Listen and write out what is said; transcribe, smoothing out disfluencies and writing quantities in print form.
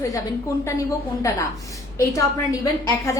হয়ে যাবেন, কোনটা নিব কোনটা না। এইটা আপনারা নিবেন 1000।